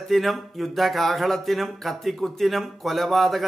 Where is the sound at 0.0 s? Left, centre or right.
Centre.